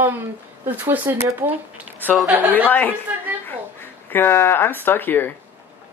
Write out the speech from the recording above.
The twisted nipple. So can we like? Twisted nipple. I'm stuck here.